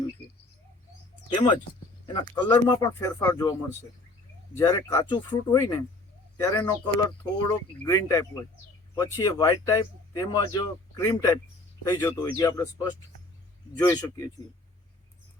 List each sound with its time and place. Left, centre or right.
2.0 s speech: centre
4.5 s speech: centre